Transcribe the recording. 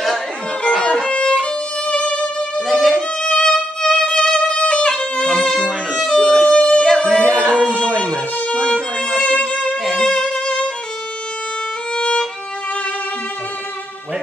Is that good? Come join us. Yeah, we're enjoying this. We're enjoying watching. Yeah. Okay. Wait.